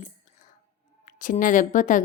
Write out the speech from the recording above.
చిన్న దెబ్బ.